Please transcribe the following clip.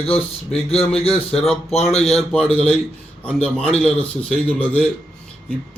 மிக மிக மிக சிறப்பான ஏற்பாடுகளை அந்த மாநில அரசு செய்துள்ளது.